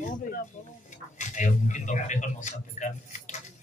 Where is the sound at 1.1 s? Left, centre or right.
Left.